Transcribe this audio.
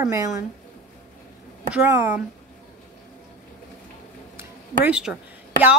Watermelon, drum, rooster. Y'all.